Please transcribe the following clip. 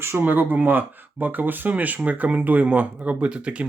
Якщо ми робимо бакову суміш, ми рекомендуємо робити таким.